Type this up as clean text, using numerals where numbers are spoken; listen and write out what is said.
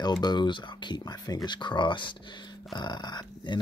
elbows. I'll keep my fingers crossed. And